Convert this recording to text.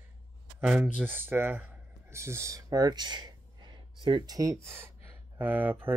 I'm just, this is March 13th, part